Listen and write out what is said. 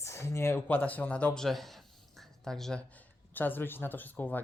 Nie układa się ona dobrze, także trzeba zwrócić na to wszystko uwagę.